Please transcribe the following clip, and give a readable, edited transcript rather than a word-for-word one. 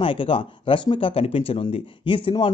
నాయికగా రష్మిక కనిపించనుంది. ఈ సినిమాను